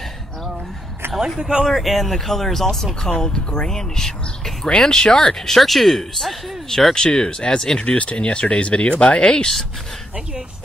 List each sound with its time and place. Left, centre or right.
1.0 s a sound: right
1.4 s speech: centre
1.7 s speech: centre
6.9 s speech: centre
7.8 s speech: left
9.2 s speech: left